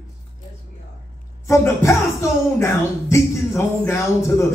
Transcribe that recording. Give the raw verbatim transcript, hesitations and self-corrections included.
Yes, we are. From the pastor on down, deacons on down to the